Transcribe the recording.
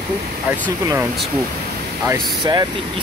Às 5 não, desculpa. Às 7 e